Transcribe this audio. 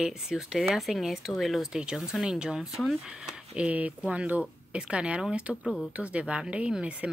Si ustedes hacen esto de los de Johnson Johnson, cuando escanearon estos productos de Band-Aid, se